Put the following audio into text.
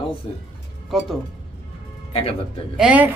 আছে। কত? 1000 টাকা। এক।